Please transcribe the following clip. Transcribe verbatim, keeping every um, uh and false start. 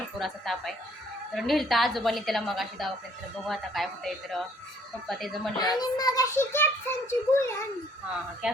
भरपूर असा ताप आहे. तर नेलता आजोबांनी त्याला मग अशी दवाखान्यात. तर बघू आता काय होतंय. तर पप्पा त्याचं म्हणलं आणि मग अशी कॅप्सनची गोळी आणली. हां.